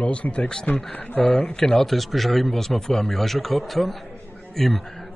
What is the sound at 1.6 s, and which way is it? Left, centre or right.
Speech, centre.